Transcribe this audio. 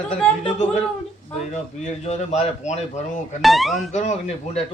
તને કીધું તો ખરી. બૈરો પિયર જો છે, મારે પાણી ભરવું, ઘરનું કામ કરવું કે નહીં ભૂંડા?